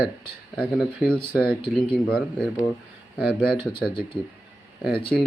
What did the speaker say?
এখানে ফিলস একটি linking verb, এরপর ব্যাড হচ্ছে অ্যাডজেক্টিভ। চিলড্রেন।